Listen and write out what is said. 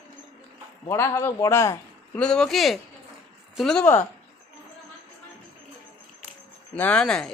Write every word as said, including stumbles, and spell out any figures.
বড়া হবে, বড়া তুলে দেবো কি? তুলে দেবো? না না।